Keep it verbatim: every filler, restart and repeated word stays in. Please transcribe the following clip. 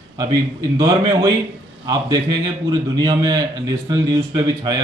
अभी इंदौर में हुई, आप देखेंगे पूरी दुनिया में नेशनल न्यूज़ पे भी छाया।